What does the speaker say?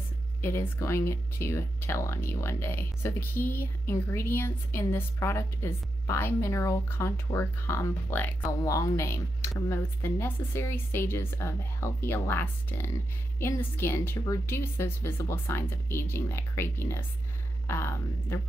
It is going to tell on you one day. So the key ingredients in this product is Bimineral Contour Complex, a long name. Promotes the necessary stages of healthy elastin in the skin to reduce those visible signs of aging, that crepiness, the